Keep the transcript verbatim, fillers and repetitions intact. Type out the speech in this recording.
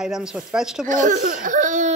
Items with vegetables.